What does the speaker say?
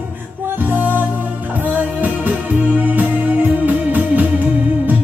我等待你。